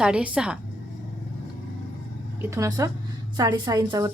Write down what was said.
6.5, इथून असं 6.5 इंचावर.